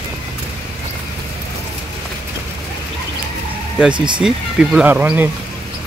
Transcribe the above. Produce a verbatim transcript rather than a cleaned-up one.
Yes, you see, people are running.